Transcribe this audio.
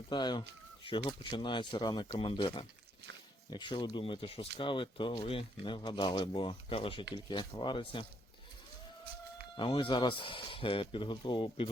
Вітаю, з чого починається ранок командира. Якщо ви думаєте, що з кави, то ви не вгадали, бо кава ще тільки вариться. А ми зараз.